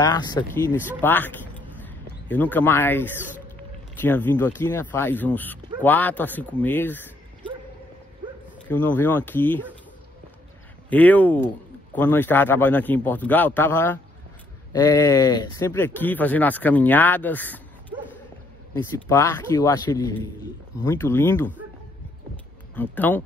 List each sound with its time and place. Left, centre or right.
0.0 s speech: centre
8.6 s speech: centre
10.9 s speech: centre
19.0 s speech: centre
22.8 s speech: centre